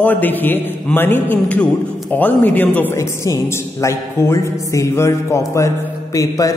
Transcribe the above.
और देखिए, money include all mediums of exchange like gold, silver, copper, paper.